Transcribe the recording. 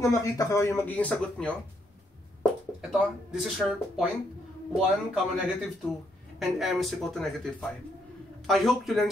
Na makita ko yung magiging sagot nyo. Ito, this is your point, 1, negative 2, and m is equal to negative 5. I hope you learned.